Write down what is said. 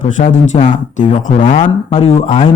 ప్రసాదించిన దివ్య ఖురాన్ మరియు ఆయన.